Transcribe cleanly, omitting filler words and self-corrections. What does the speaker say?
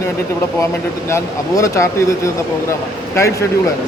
വേണ്ടിയിട്ട് ഇവിടെ പോകാൻ വേണ്ടിയിട്ട് ഞാൻ അതുപോലെ ചാർട്ട് ചെയ്ത് വെച്ചിരുന്ന പ്രോഗ്രാമാണ്, ടൈറ്റ് ഷെഡ്യൂളായിരുന്നു.